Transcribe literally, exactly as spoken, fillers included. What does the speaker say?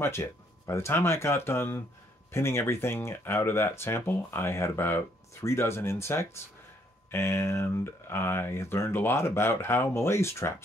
Much it. By the time I got done pinning everything out of that sample, I had about three dozen insects, and I learned a lot about how malaise traps.